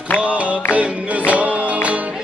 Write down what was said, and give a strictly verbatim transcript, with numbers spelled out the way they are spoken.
Katınıza.